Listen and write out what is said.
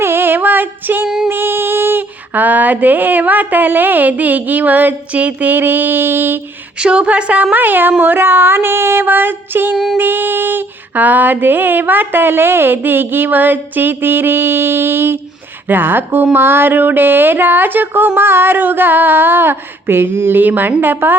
వచ్చింది, ఆ దేవతలే దిగి వచ్చితిరి. శుభ సమయము రానే వచ్చింది, ఆ దేవతలే దిగి వచ్చితిరి. రాకుమారుడే రాజకుమారుగా పెళ్లి మండప.